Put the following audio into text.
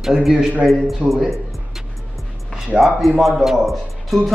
Let's get straight into it. Shit, I feed my dogs 2